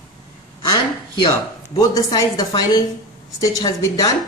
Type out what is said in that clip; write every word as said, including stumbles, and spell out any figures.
and here. Both the sides the final stitch has been done.